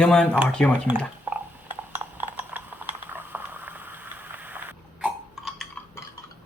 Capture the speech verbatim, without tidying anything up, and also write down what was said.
지금은 아, 기가 막힙니다.